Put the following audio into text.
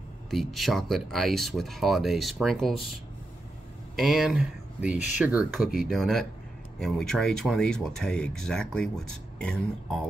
The chocolate ice with holiday sprinkles, and the sugar cookie donut. And when we try each one of these, we'll tell you exactly what's in all.